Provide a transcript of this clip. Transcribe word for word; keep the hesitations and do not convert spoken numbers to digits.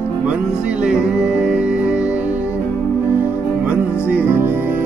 मंजिलें मंजिलें।